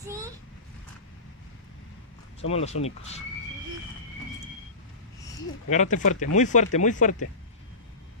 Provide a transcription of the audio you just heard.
Sí. Somos los únicos. Agárrate fuerte, muy fuerte, muy fuerte.